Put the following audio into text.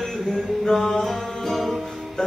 รื่องราว